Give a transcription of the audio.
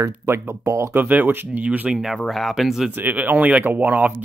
Like the bulk of it, which usually never happens. It's only like a one-off.